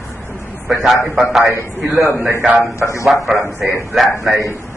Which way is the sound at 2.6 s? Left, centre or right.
Left.